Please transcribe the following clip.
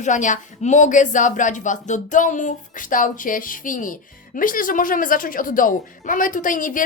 Mogę zabrać Was do domu w kształcie świni. Myślę, że możemy zacząć od dołu. Mamy tutaj niewiele.